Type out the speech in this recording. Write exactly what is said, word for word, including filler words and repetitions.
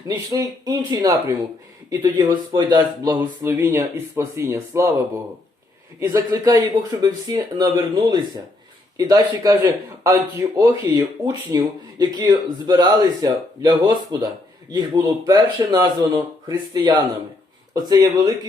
Не йшли в інший напрямок. І тоді Господь дасть благословіння і спасіння. Слава Богу. І закликає Бог, щоб всі навернулися. І далі каже, Антіохії учнів, які збиралися для Господа, їх було перше названо християнами. Оце є великий.